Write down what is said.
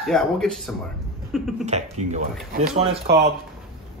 Yeah, we'll get you some water. Okay, you can get water. This one is called.